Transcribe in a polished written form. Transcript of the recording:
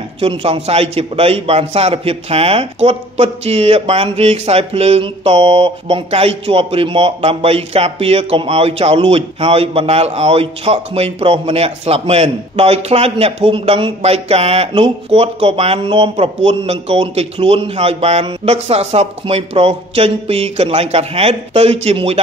ជនសង្ស័យជាប្តីបានសារភាពថា គាត់ពិតជាបានរាយខ្សែភ្លើងតបង្កៃជាប់រ៉ឺម៉កដើម្បីការពារកុំឲ្យចោរលួច ហើយបណ្ដាលឲ្យឆក់ក្មេងប្រុសម្នាក់ស្លាប់មែន។ ដោយខ្លាចអ្នកភូមិដឹងបែកការនោះ គាត់ក៏បាននាំប្រពន្ធនិងកូនគេចខ្លួន ហើយបានដឹកសាកសពក្មេងប្រុសចេញពីកន្លែងកើតហេតុទៅជាមួយ។